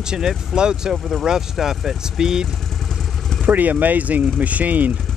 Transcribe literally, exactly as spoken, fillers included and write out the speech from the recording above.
And it floats over the rough stuff at speed. Pretty amazing machine.